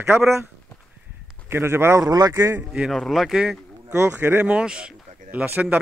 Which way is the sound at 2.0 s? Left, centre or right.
Right.